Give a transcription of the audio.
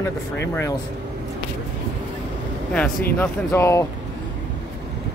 At the frame rails. Yeah, see, nothing's all.